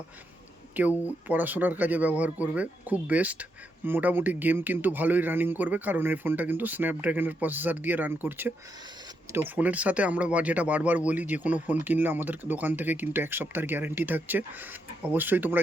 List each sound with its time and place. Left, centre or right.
0.8 s speech: centre